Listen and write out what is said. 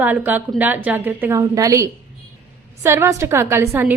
పాలు కాకుండా జాగ్రత్తగా ఉండాలి. సర్వాష్టక కలశాన్ని